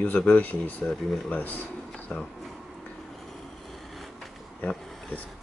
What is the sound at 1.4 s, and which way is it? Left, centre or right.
Speech, left.